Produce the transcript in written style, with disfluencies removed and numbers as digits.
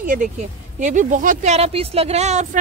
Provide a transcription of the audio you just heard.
ये देखिए, ये भी बहुत प्यारा पीस लग रहा है। और